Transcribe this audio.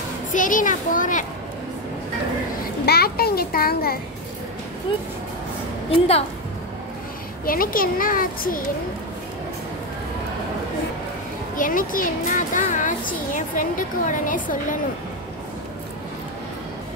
சரி, நான் போகிறேன். பேட்டை இங்கே தாங்க. இந்தா. எனக்கு என்ன ஆச்சு? எனக்கு என்னதான் ஆச்சு? என் ஃப்ரெண்டுக்கு உடனே சொல்லணும்.